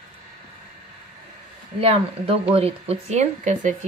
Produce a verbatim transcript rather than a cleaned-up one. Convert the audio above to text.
Le-am dogorit puțin ca să fie.